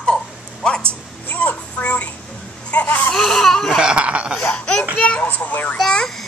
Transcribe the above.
What? You look fruity. Yeah, that was hilarious.